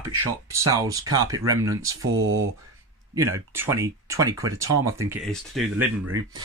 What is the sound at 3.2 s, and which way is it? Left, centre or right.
Speech, centre.